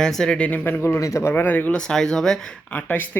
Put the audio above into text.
এই ডেনিম প্যান্টগুলো নিতে পারবেন। আর এগুলো সাইজ হবে 28 থেকে।